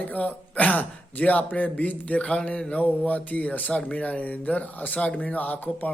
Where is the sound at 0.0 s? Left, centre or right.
Left.